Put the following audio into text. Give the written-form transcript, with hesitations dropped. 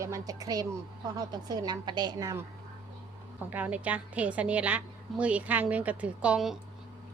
ดี๋ยวมันจะเค็มเพราะเราต้องซื้อน้ำปลาแดะนำ ของเราเนี่ยจ้ะเทซะนี่ละมืออีกข้างนึงก็ถือกล้อง